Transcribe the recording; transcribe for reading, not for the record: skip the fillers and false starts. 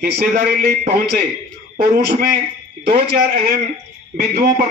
हिस्सेदारी लिए पहुंचे और उसमें दो चार अहम बिंदुओं पर।